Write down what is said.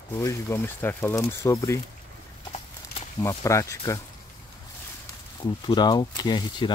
Hoje vamos estar falando sobre uma prática cultural que é